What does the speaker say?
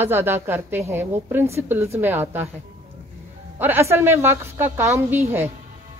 अदा करते हैं, वो प्रिंसिपल्स में आता है और असल में वक्फ का काम भी है।